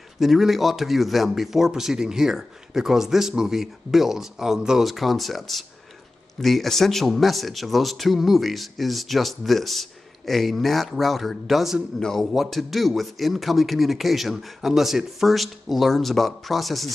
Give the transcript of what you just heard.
Then you really ought to view them before proceeding here, because this movie builds on those concepts. The essential message of those two movies is just this. A NAT router doesn't know what to do with incoming communication unless it first learns about processes.